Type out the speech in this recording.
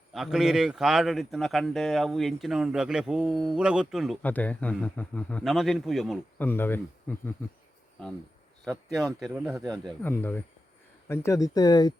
ಅಕ್ಳಿರೆ ಕಾಡಿತ್ತನ ಕಂಡೆ ಅವು ಎಂಚಿನ ಉಂಡು ಅಕ್ಲೆ ಪೂರ ಗೊತ್ತುಂಡು. ಅದೇ. ನಮ್ಮ ತಿನ್ಪೂಜೆ ಮುಳು. ಅಂದವೆ. ಅಂದ್ ಸತ್ಯವಂತರು ಬಂದ ಸತ್ಯವಂತರು. ಅಂದವೆ. ಅಂಚಾದ್ ಇತ್ತೆ.